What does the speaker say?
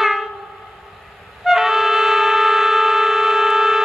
(no speech)